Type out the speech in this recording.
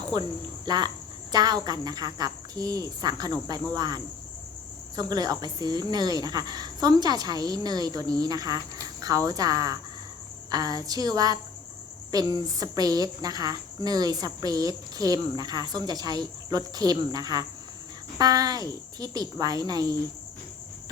คนละเจ้ากันนะคะ กับที่สั่งขนมไปเมื่อวาน ส้มก็เลยออกไปซื้อเนยนะคะ ส้มจะใช้เนยตัวนี้นะคะ เขาจะ ชื่อว่า เป็น spread นะคะ เนย spread เค็มนะคะ ส้มจะใช้รสเค็มนะคะ ป้ายที่ติดไว้ใน